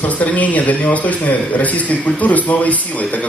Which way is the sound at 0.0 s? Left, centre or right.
Left.